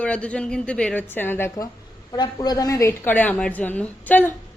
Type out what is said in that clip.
ওরা দুজন কিন্তু বেরোচ্ছে না, দেখো ওরা পুরো দামে ওয়েট করে আমার জন্য। চলো।